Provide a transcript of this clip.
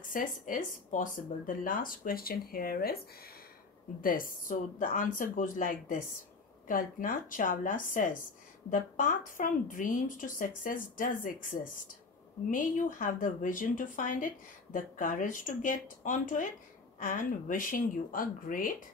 Success is possible. The last question here is this. So the answer goes like this. Kalpna Chawla says, the path from dreams to success does exist. May you have the vision to find it, the courage to get onto it, and wishing you a great